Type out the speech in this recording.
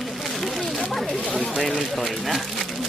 ไฟมันต่อยนะ